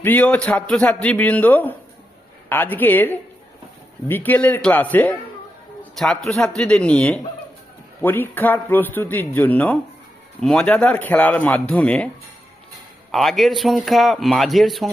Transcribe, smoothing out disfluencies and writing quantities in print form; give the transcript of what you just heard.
প্রিয় ছাত্রছাত্রীবৃন্দ, আজকের বিকেলের ক্লাসে ছাত্রছাত্রীদের নিয়ে পরীক্ষার প্রস্তুতির জন্য মজাদার খেলার মাধ্যমে আগের সংখ্যা, মাঝের সংখ্যা।